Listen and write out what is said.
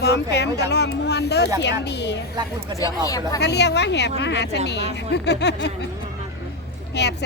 ปอมแปมก็ร้องม่วนเด้อเสียงดี รักลูกกระเดือกออกไปแล้ว ก็เรียกว่าแหบมหาเสน่ห์ แหบ